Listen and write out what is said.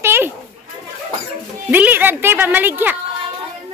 Te. Dili na te pamaligya.